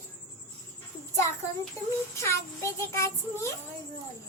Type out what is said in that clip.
যখন তুমি থাকবে যে কাজ নিয়ে।